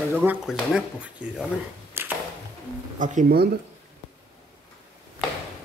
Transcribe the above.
Fazer alguma coisa, né? Porque, olha. Aqui manda.